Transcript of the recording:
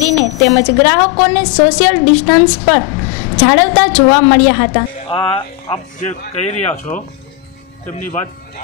તેમજ ગ્રાહકોને social distance પર જાળવતા જોવા મળ્યા હતા. આ આપ જે કહી રહ્યા છો તેમની વાત.